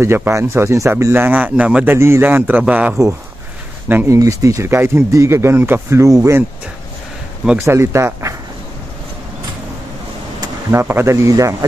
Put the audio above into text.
Sa Japan. So sinasabi nila nga na madali lang ang trabaho ng English teacher kahit hindi ka ganun ka-fluent magsalita. Napakadali lang. At